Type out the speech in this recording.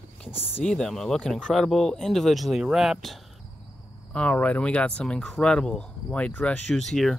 You can see them, they're looking incredible, individually wrapped. All right, and we got some incredible white dress shoes here.